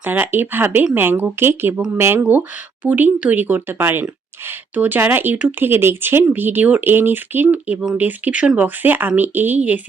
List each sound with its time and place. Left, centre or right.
0.0 s speech: right
2.8 s speech: right
4.7 s speech: right
6.8 s speech: right